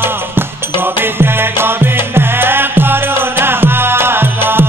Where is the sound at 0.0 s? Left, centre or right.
Right.